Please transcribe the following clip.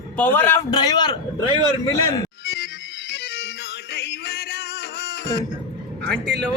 Power of driver. Driver Milan. Aunty.